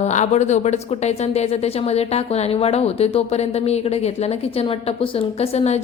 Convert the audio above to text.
आबडधोबडच कुटायचा आणि द्यायचा त्याच्यामध्ये टाकून आणि वडा होतोय तोपर्यंत मी इकडे घेतला ना किचन वाट्टा पुसून. कसं ना.